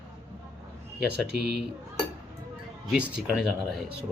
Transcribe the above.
यासाठी 20 ठिकाणी जाणार आहे.